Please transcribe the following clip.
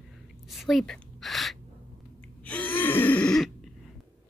Sleep.